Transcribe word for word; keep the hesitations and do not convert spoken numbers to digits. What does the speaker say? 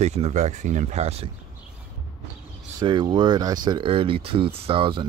Taking the vaccine and passing. Say word, I said early two thousand.